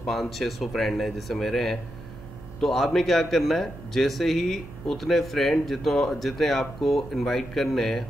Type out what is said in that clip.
500-600 friend हैं जैसे मेरे हैं, तो आपने क्या करना है, जैसे ही उतने फ्रेंड जितने आपको इनवाइट करने हैं।